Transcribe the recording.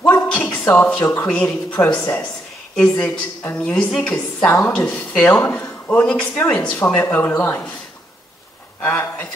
What kicks off your creative process? Is it a music, a sound, a film, or an experience from your own life? I